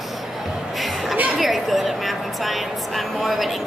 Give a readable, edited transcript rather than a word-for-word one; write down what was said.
I'm not very good at math and science. I'm more of an